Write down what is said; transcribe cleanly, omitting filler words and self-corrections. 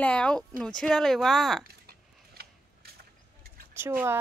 แล้วหนูเชื่อเลยว่า ชัว